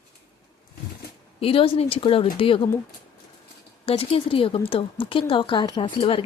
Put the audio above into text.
ఈ రోజు నుంచి కూడా వృద్ధి యోగము, గజకేసరి యోగంతో ముఖ్యంగా ఒక 6 రాశుల వారికి.